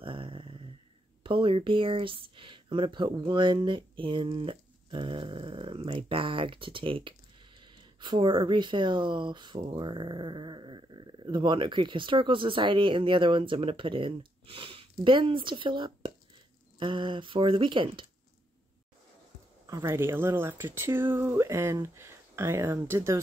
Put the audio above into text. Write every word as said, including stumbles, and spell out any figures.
Uh, polar bears. I'm gonna put one in uh, my bag to take for a refill for the Walnut Creek Historical Society, and the other ones I'm gonna put in bins to fill up uh, for the weekend. Alrighty, a little after two, and I um, did those.